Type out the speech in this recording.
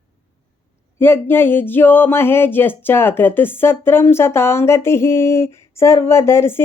యజ్ఞయుజ్యో మహేజ్యశ్చ క్రతుః సత్రం సతాంగతిః. సర్వదర్శి.